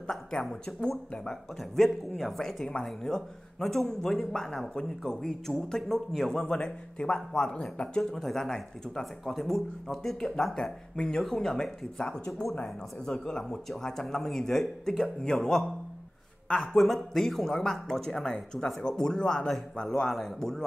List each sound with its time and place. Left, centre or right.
0.1 s speech: centre
7.5 s speech: centre
8.0 s speech: centre